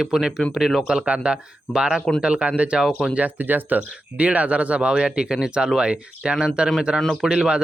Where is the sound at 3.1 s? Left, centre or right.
Right.